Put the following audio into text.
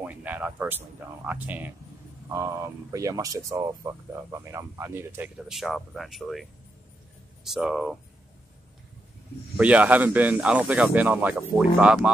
Point in that. I personally don't. I can't. But yeah, my shit's all fucked up. I mean, I need to take it to the shop eventually. So, but yeah, I haven't been, I don't think I've been on like a 45 mile.